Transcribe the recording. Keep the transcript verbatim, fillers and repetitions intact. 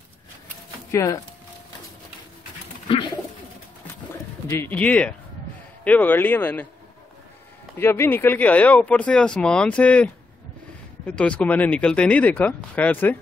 क्या जी ये है, ये पकड़ लिया मैंने। ये अभी निकल के आया ऊपर से आसमान से, तो इसको मैंने निकलते नहीं देखा खैर से।